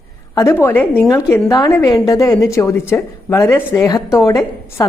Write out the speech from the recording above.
അതുപോലെ നിങ്ങൾക്ക് എന്താണ് വേണ്ടത് എന്ന് ചോദിച്ച് വളരെ സ്നേഹത്തോടെ.